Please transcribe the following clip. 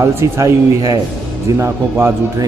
आलसी छाई हुई है, जिन आंखों को आज उठने।